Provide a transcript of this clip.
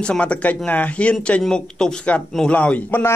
សមត្ថកិច្ចណាហ៊ានចេញមុខទប់ស្កាត់នោះឡើយ។ បណ្ដា